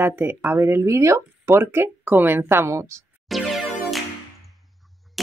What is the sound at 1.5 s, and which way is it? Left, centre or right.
Speech, right.